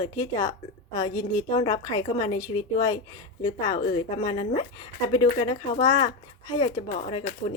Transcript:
ดที่จะยินดีต้อนรับใครเข้ามาในชีวิตด้วย หรือเปล่าเอ่ยประมาณนั้นไหมไปดูกันนะคะว่าไพ่อยากจะบอกอะไรกับคุณ